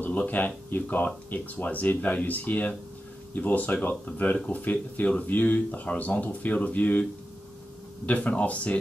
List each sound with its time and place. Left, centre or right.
0.0 s speech: left
8.1 s speech: left